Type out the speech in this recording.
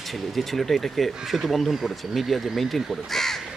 যে ছেলেটা এটাকে সেতুবন্ধন করেছে, মিডিয়া যে মেনটেন করেছে।